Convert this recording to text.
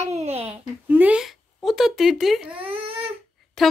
Anne. Ne? O da dedi.